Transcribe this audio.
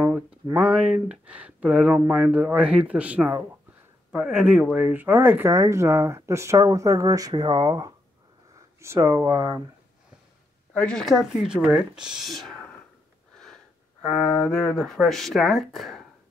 Don't mind, but I don't mind it. I hate the snow. But anyways, alright guys, let's start with our grocery haul. So, I just got these Ritz. They're the fresh stack.